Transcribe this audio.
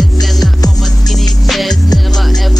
And all my skinny chest never ever.